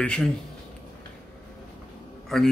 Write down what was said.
On